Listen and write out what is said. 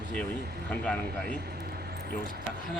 보세요. 간가 안 한가? 요 딱 하나.